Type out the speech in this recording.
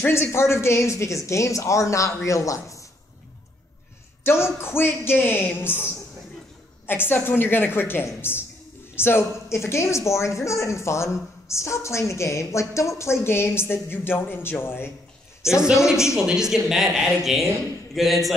Intrinsic part of games because games are not real life. Don't quit games except when you're going to quit games. So if a game is boring, if you're not having fun, stop playing the game. Like, don't play games that you don't enjoy. There's so many people, they just get mad at a game. It's